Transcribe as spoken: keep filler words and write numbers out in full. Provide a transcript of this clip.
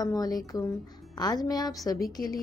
अस्सलामुअलैकुम। आज मैं आप सभी के लिए।